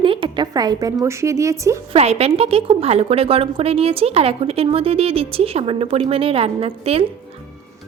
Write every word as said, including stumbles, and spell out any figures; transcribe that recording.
একটা fry pan বসিয়ে দিয়েছি। ফ্রাই প্যানটাকে খুব ভালো করে গরম করে নিয়েছি। আর এখন এর মধ্যে দিয়ে দিচ্ছি সামান্য পরিমাণে রান্নার তেল।